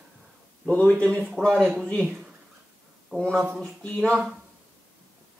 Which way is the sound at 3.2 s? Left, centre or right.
Centre.